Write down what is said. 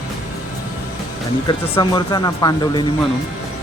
आणि इकडचा समोरचा ना पांडवलेणी म्हणून.